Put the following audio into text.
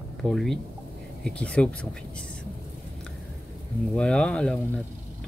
Pour lui et qui sauve son fils. Donc voilà, là on a